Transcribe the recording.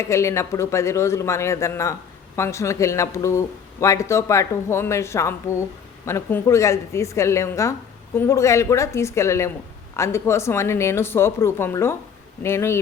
వెళ్ళినప్పుడు 10 రోజులు మనం ఏదన్నా ఫంక్షన్లకు వెళ్ళినప్పుడు వాటితో పాటు home made shampoo మన కుంకుడుకాయలు తీసుకెళ్ళలేముగా, కుంకుడుకాయలు కూడా తీసుకెళ్ళలేము. అందుకోసమని నేను సోప్ రూపంలో నేను.